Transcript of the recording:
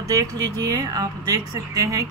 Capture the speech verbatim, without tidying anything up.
देख लीजिए, आप देख सकते हैं।